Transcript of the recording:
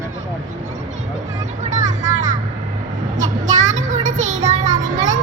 ഞാനും കൂടെ വന്നോളാം. ഞാനും കൂടെ ചെയ്തോളാം, നിങ്ങളും.